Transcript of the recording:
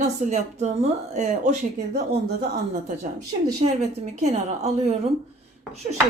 Nasıl yaptığımı o şekilde onda da anlatacağım. Şimdi şerbetimi kenara alıyorum. Şu şekilde.